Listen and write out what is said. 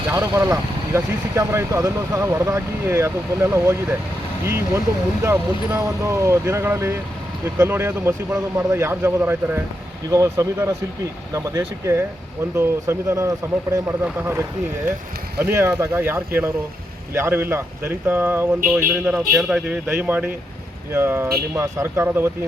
ಯಾರೂ ಬರಲ್ಲ. ಈಗ CC camera ಇತ್ತು, ಅದನ್ನು ಸಹ ಹೊಡೆದಾಕಿ ಅದು ಫುಲ್ಲೆಲ್ಲ ಹೋಗಿದೆ. ಈ ಒಂದು ಮುಂದಿನ ಒಂದು ದಿನಗಳಲ್ಲಿ ಈ ಕಲ್ಲು ಹೊಡೆಯೋದು, ಮಸಿ ಬಳೋದು ಮಾಡಿದಾಗ ಯಾರು ಜವಾಬ್ದಾರ ಆಯ್ತಾರೆ? ಈಗ ಒಂದು ಸಂವಿಧಾನ ಶಿಲ್ಪಿ, ನಮ್ಮ ದೇಶಕ್ಕೆ ಒಂದು ಸಂವಿಧಾನ ಸಮರ್ಪಣೆ ಮಾಡಿದಂತಹ ವ್ಯಕ್ತಿಗೆ ಅನ್ಯಾಯ ಆದಾಗ ಯಾರು ಕೇಳೋರು? ಇಲ್ಲಿ ಯಾರೂ ಇಲ್ಲ. ದಲಿತ ಒಂದು ಇದರಿಂದ ನಾವು ಕೇಳ್ತಾ ಇದ್ದೀವಿ, ದಯಮಾಡಿ ನಿಮ್ಮ ಸರ್ಕಾರದ ವತಿಯಿಂದ.